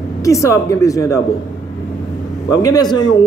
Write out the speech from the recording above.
Kisa w ap gen bezwen dabò? W ap gen bezwen yon.